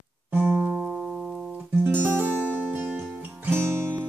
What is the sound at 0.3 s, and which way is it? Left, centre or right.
Music, right.